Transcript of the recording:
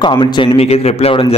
Comment చేయండి, మీకైతే reply అవ్వడం.